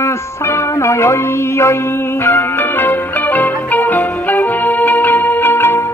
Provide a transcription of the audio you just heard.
さのよいよい。